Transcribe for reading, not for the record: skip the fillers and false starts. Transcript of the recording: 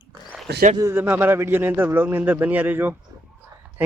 તો શેઠ સુધી તમે અમારા વિડીયોની અંદર, બ્લોગની અંદર બન્યા રહેજો.